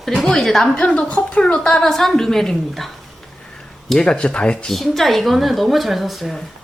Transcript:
그리고 이제 남편도 커플로 따라 산 르메르입니다. 얘가 진짜 다 했지. 진짜 이거는 너무 잘 샀어요.